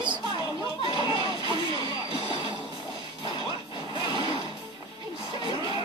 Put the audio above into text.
Hard and you'll find a way. I'm sure you'll get.